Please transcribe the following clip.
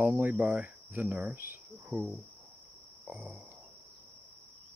Calmly by the nurse, who.